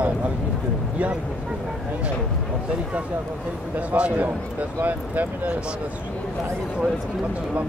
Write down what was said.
Habe ich nicht gehört. Hier habe ich nichts gehört. Nein, nein. Sonst hätte ich das ja, sonst hätte ich Das war im Terminal, war das so leise,